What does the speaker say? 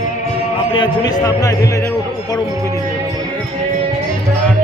આપણી આ જૂની સ્થાપના હતી એટલે એને ઉપર મૂકી દીધી.